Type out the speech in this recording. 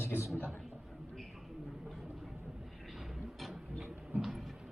하시겠습니다.